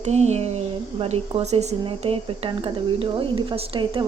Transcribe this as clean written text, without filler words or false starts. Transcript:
అయితే వరి కోసేసింది అయితే పెట్టాను కదా వీడియో. ఇది ఫస్ట్ అయితే.